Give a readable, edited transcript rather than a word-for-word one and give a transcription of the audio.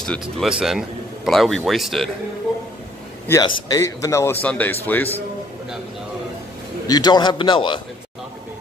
To listen, but I will be wasted. Yes, 8 vanilla sundaes, please. We're not vanilla. You don't have vanilla?